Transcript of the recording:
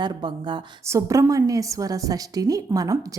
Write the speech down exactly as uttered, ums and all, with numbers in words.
సందర్భంగా సుబ్రహ్మణ్యేశ్వర షష్ఠిని మనం.